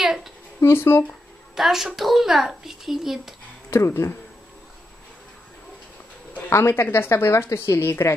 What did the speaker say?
Нет. Не смог. Потому что трудно сидит. Трудно. А мы тогда с тобой во что сели играть?